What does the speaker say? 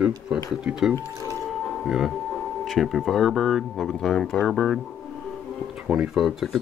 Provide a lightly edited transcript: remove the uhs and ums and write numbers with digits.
552. We got a Champion Firebird, 11-time Firebird, 25 tickets.